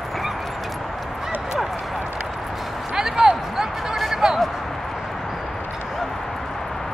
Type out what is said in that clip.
Aan de band, loop maar door naar de band.